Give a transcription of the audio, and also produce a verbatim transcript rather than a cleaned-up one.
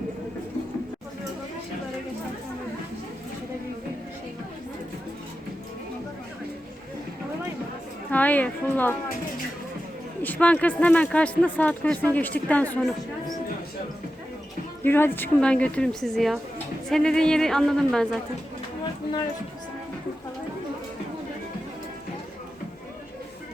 Işıklara geçerken böyle şöyle büyük bir şey var. Olay mı? Hayır, Fulla. İş Bankası'nın hemen karşısında Saat Kulesi'ni geçtikten sonra. Yürü hadi çıkın, ben götürürüm sizi ya. Senin dediğin yeri anladım ben zaten. Bunlar, bunlar da çok güzel. Hırkalar.